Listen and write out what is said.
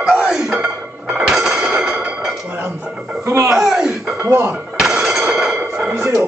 Right hand. Come on. Come on. Squeeze it up.